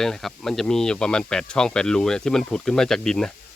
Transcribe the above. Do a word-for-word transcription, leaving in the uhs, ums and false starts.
นะครับ มันจะมีอยู่ประมาณ แปด ช่อง แปด รูเนี่ยที่มันผุดขึ้นมาจากดินนะ